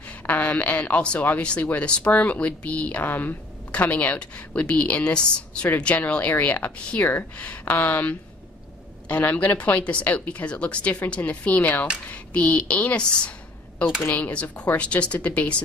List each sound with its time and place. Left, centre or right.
0.3 s speech: left